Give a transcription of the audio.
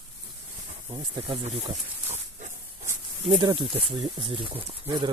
Ось така звірюка. Не дратуйте свою звірюку. Не дратуйте.